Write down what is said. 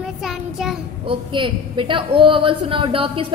Okay बेटा, ओ अवल सुनाओ। Dog की।